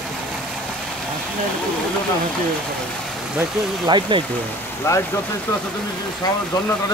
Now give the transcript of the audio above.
Light নাই তো? Light যথেষ্ট আছে, তুমি ঝর্ণাটা।